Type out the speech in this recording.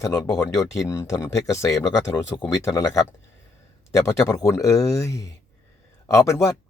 ถนนพหลโยธิน ถนนเพชรเกษมแล้วก็ถนนสุขุมวิทเท่านั้นแหละครับ แต่พระเจ้าพระคุณเอ้ย เอาเป็นว่า